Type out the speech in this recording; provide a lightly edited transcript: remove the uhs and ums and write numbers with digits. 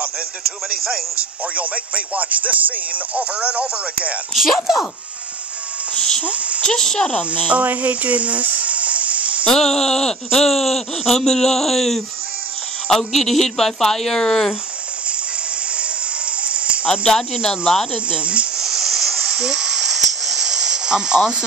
Into too many things, or you'll make me watch this scene over and over again. Shut up! Just shut up, man. Oh, I hate doing this. I'm alive. I'm getting hit by fire. I'm dodging a lot of them. Yep. I'm awesome.